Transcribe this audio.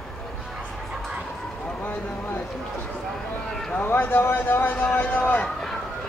Давай, давай. Давай, давай, давай, давай, давай.